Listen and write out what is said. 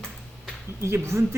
이게 무슨